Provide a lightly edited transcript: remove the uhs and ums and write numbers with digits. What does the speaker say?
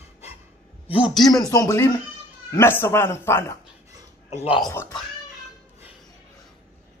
You demons don't believe me? Mess around and find out. Allahu Akbar.